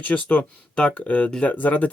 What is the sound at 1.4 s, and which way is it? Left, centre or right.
Speech, left.